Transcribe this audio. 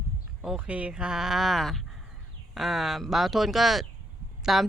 โอเคค่ะ บ่าวโทนก็ตาม